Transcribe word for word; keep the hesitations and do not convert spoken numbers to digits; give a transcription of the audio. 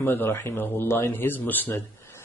Ahmad rahimahullah in his Musnad.